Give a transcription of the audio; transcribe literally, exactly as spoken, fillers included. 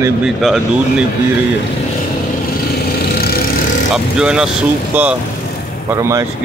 नहीं पीता, दूध नहीं पी रही है। अब जो है ना सूप का फरमाइश।